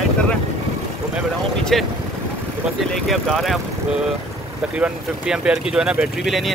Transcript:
कर रहे हैं, तो मैं बैठा हूँ पीछे, तो बस ये लेके अब जा रहे हैं। अब तकरीबन 50 एम्पेयर की जो है ना बैटरी भी लेनी है।